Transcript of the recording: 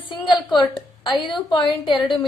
Single court 5.2.